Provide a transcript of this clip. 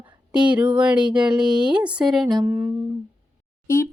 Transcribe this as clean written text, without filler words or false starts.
తిరువడిగలే శరణం. ఈ.